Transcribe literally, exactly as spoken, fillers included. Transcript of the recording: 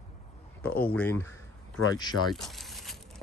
But all in great shape.